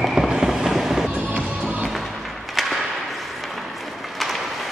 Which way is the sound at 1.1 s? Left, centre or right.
Right.